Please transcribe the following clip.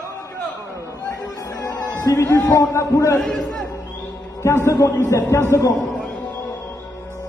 Suivi du front, la pull-up. 15 secondes, Youssef, 15 secondes.